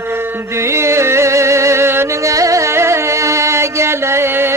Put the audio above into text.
Düğününe geleyim.